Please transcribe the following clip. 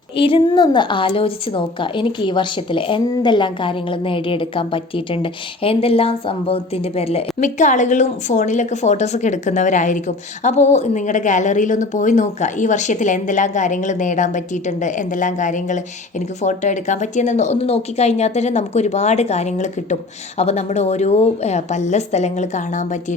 ഇരുന്നൊന്ന് ആലോചിച്ച് നോക്കുക, എനിക്ക് ഈ വർഷത്തിൽ എന്തെല്ലാം കാര്യങ്ങൾ നേടിയെടുക്കാൻ പറ്റിയിട്ടുണ്ട്, എന്തെല്ലാം സംഭവത്തിന്റെ പേരിൽ. മിക്ക ആളുകളും ഫോണിലൊക്കെ ഫോട്ടോസൊക്കെ എടുക്കുന്നവരായിരിക്കും. അപ്പോൾ നിങ്ങളുടെ ഗാലറിയിലൊന്ന് പോയി നോക്കുക, ഈ വർഷത്തിൽ എന്തെല്ലാം കാര്യങ്ങൾ നേടാൻ പറ്റിയിട്ടുണ്ട്, എന്തെല്ലാം കാര്യങ്ങൾ എനിക്ക് ഫോട്ടോ എടുക്കാൻ പറ്റിയെന്ന് ഒന്ന് നോക്കിക്കഴിഞ്ഞാൽ തന്നെ നമുക്ക് ഒരുപാട് കാര്യങ്ങൾ കിട്ടും. അപ്പോൾ നമ്മുടെ ഓരോ പല സ്ഥലങ്ങൾ കാണാൻ പറ്റി.